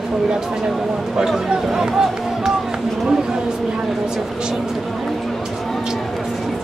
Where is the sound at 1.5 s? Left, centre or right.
Centre.